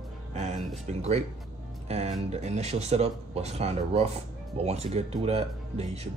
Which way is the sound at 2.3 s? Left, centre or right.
Centre.